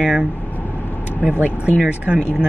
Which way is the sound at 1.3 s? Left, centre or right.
Right.